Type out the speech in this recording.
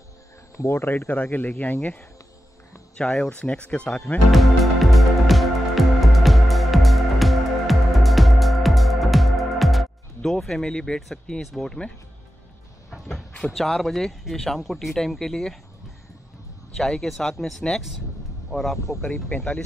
Boat ride करा के लेके आएंगे चाय और स्नैक्स के साथ में। दो फैमिली बैठ सकती हैं इस बोट में। तो 4 बजे ये शाम को टी टाइम के लिए चाय के साथ में स्नैक्स और आपको करीब 45।